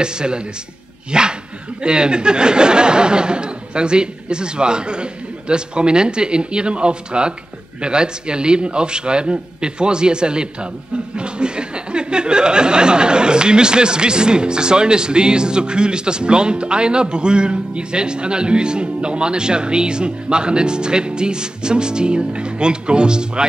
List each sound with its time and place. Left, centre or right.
0.0 s speech: right